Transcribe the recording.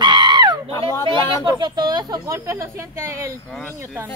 No le pegue porque todos esos golpes los siente el niño también.